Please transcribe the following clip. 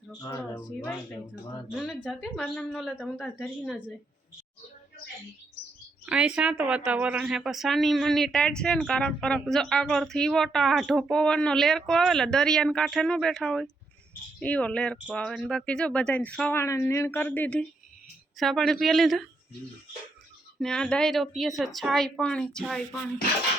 સિવાય કઈ થતું. હું નથી જાતી, મારું નામ ન લેતા, હું તાર ધરી ન જાય. અહીં શાંત વાતાવરણ હે, પણ સાની મની ટાઈટ છે ને કારક કારક જો આગળથી ઈવો ટાઢો પવનનો લેરકો આવે એટલે દરિયાના કાંઠે ન બેઠા હોય એવો લેરકો આવે ને. બાકી જો બધાને સવાણા નીણ કરી દીધી, સા પાણી પીએ લીધા ને આ દાયરો પીએ છે, છાય પાણી, છાય પાણી.